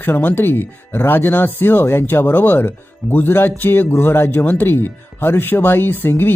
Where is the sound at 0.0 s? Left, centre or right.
Left.